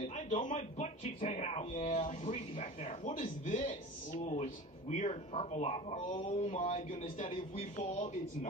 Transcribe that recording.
I don't. My butt cheeks hanging out. Yeah. It's creepy back there. What is this? Ooh, it's weird purple lava. Oh my goodness, Daddy, if we fall, it's not.